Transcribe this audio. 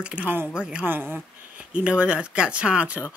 Working home, working home. You know, I got time to